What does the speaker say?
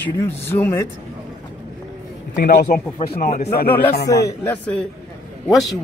Should you zoom it? You think that was unprofessional on the side of the cameraman? Let's say what she.